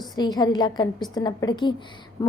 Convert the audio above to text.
శ్రీహరిలా కనిపిస్తున్నప్పటికీ.